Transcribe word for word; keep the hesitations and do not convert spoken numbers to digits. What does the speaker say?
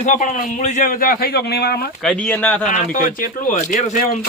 પણ હમણાં મૂળી જેવા જેવા થઈ જાવ કે નહીં મારા હમણાં? કદીએ ના થાય. આ તો ચેટલું અધેર છે આમ.